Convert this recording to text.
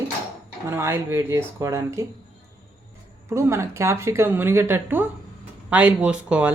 మనం ఆయిల్ వేడి చేసుకోవడానికి. ఇప్పుడు మన క్యాప్సికమ్ మునిగేటట్టు ఆయిల్ పోసుకోవాలి.